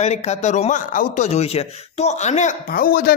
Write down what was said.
ખાતરોમાં આવતો જ હોય છે. તો આને ભાવ વધારે.